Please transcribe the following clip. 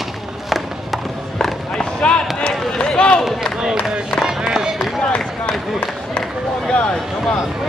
Nice shot, Nick. Let's go. Go, Nick. Be nice, guys. One guy. Come on.